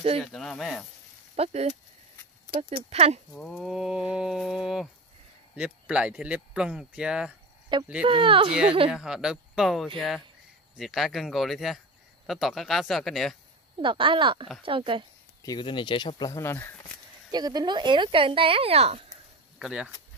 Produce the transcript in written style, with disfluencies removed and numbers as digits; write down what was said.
Cho nó mẹ. Bất cứพัน Ô liếp lại thì liếp lông thì liếp chia thì họ đâu bao thì gì cá cân cầu đấy thì tao tỏ cá cá sợ cái này. Tỏ cá lọ cho cái. Thì cái này chế sắp là nó. Chứ cái tôi lúc ấy nó cần tay á nhở. Cái gì?